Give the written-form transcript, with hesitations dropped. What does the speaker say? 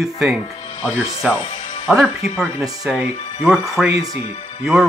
Think of yourself. Other people are going to say, you're crazy, you're